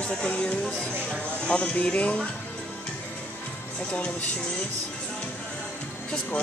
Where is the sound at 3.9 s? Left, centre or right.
Left.